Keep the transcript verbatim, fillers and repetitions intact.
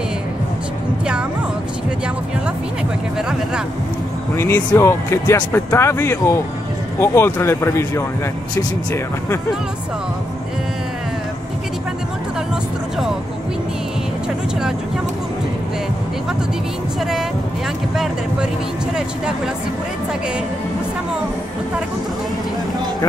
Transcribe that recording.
Ci puntiamo, ci crediamo fino alla fine e quel che verrà, verrà. Un inizio che ti aspettavi o, o oltre le previsioni? Dai, sii sincera. Non lo so, eh, perché dipende molto dal nostro gioco, quindi cioè, noi ce la giochiamo con tutte e il fatto di vincere e anche perdere e poi rivincere ci dà quella sicurezza che possiamo lottare contro tutti.